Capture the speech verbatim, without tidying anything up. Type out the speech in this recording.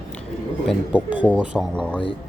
เป็นปกโพสองร้อย